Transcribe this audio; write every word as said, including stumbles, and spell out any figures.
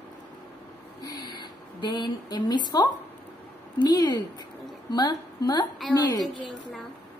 Then M is for milk. M, M, I want to milk. Drink now.